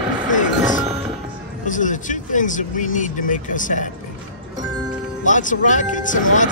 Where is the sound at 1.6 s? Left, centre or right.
Left.